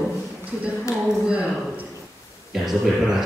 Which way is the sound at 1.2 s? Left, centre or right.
Right.